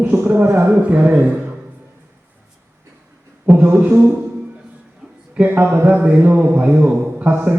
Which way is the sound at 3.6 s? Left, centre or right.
Right.